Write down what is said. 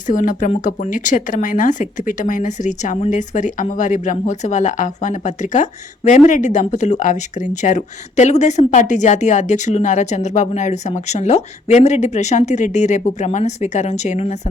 ఉన్న ప్రముఖ పుణ్యక్షేత్రమైన శక్తిపీఠమైన శ్రీ చాముండేశ్వరి అమ్మవారి బ్రహ్మోత్సవాల ఆహ్వాన పత్రిక వేమిరెడ్డి దంపతులు ఆవిష్కరించారు. తెలుగుదేశం పార్టీ జాతీయ అధ్యక్షులు నారా చంద్రబాబు నాయుడు సమక్షంలో వేమిరెడ్డి ప్రశాంతిరెడ్డి రేపు ప్రమాణ స్వీకారం చేయనున్న.